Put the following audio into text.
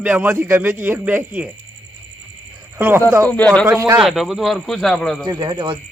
બેમાંથી ગમે તે એક બેસીએ. તું બેઠો કે હું બેઠો, બધું હરખું છે આપડે તો. તે લે, હેડ હવે.